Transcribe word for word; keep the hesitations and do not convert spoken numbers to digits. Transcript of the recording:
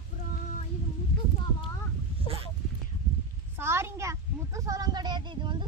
அப்புறம் இது முத்து சோளம். சாரிங்க, முத்து சோளம் கிடையாது, இது வந்து.